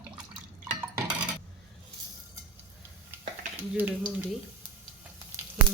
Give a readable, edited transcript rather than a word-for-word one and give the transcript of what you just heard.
जिरे, मोहरी.